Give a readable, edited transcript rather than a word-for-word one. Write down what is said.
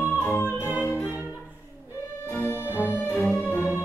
(no speech)